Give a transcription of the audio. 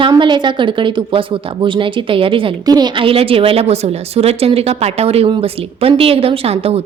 श्यामलेचा कडकडीत उपवास होता. भोजनाची तयारी झाली. तिने आईला जेवायला बसवलं. सूरजचंद्रिका पाटावर येऊन बसली, पण ती एकदम शांत होती.